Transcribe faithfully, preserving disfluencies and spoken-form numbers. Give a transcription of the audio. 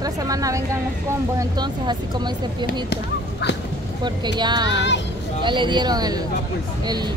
Otra semana vengan los combos, entonces, así como dice Piojito, porque ya, ya le dieron el, el,